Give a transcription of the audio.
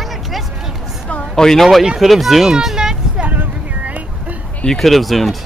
Oh, you know what? You could have zoomed. You could have zoomed.